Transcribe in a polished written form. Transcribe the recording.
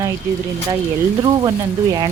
ಇದ್ದಿದ್ರಿಂದ ಎಲ್ಲರೂ ಒಂದೊಂದು.